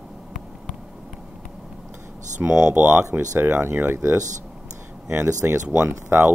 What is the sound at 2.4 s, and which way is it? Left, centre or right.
Speech, right.